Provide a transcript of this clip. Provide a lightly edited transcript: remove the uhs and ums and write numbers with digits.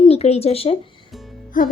નીકળી જશે. હવે.